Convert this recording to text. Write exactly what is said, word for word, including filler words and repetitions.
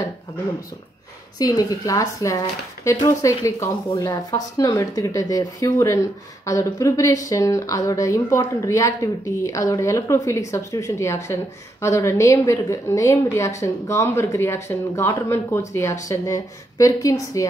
அப்படின்னு நம்ம சொல்கிறோம். சி, இன்னைக்கு கிளாஸில் ஹெட்ரோசைக்ளிக் காம்பவுண்டில் ஃபஸ்ட் நம்ம எடுத்துக்கிட்டது ஃபியூரன், அதோட ப்ரிப்பரேஷன், அதோட இம்பார்ட்டன்ட் ரியாக்டிவிட்டி, அதோட electrophilic substitution reaction, அதோட Nehmberg name reaction, Gomberg reaction, Gattermann Koch reaction, Perkins.